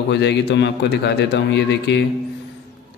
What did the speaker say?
हो जाएगी। तो मैं आपको दिखा देता हूँ, ये देखिए।